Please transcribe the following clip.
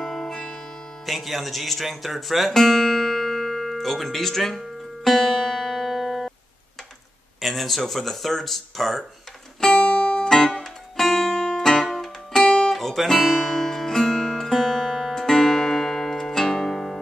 Pinky on the G string, third fret, open B string. And then so for the third part, open,